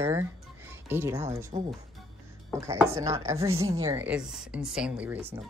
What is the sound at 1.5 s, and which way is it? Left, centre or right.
Speech, centre.